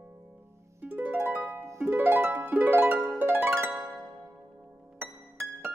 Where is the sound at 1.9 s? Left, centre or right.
Right.